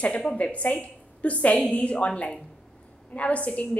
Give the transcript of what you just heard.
Set up a website to sell these online. And I was sitting